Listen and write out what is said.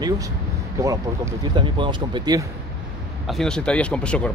Amigos, que bueno, por competir también podemos competir haciendo sentadillas con peso corporal.